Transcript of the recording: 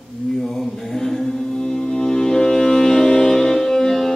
Your man.